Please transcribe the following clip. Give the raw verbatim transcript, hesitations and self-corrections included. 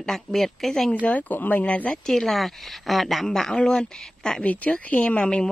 Đặc biệt cái ranh giới của mình là rất chi là à, đảm bảo luôn. Tại vì trước khi mà mình